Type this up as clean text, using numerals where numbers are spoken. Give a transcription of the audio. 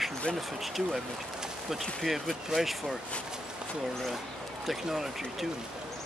Benefits too, but you pay a good price for technology too.